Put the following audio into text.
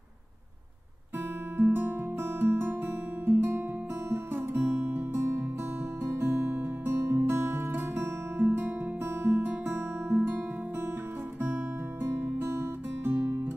(no speech)